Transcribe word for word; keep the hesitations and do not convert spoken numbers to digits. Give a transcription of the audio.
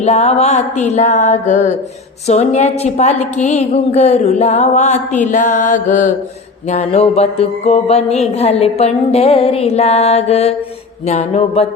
लावा तिला ग, सोन्याची पालखी घुंगरू लावा तिला ग. ज्ञानोबा तुकोबा निघाले पंढरीला ग, ज्ञानोबा.